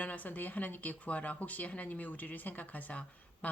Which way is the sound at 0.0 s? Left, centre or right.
Left.